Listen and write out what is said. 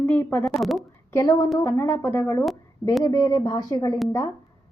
ಹಿಂದಿ ಪದ ಹೌದು. ಕೆಲವೊಂದು ಕನ್ನಡ ಪದಗಳು ಬೇರೆ ಬೇರೆ ಭಾಷೆಗಳಿಂದ.